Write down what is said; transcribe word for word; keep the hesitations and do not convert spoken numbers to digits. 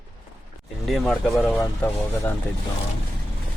ತಿಂಡಿ ಮಾಡ್ಕೊಬರವ ಅಂತ ಹೋಗೋದ ಅಂತ ಇದ್ದು.